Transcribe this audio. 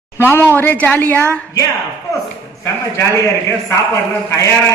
மாமா ஒரே ஜாலியா? Yeah, of course. செம்ம ஜாலியா இருக்கு. சாப்பாடுலாம் தயாரா.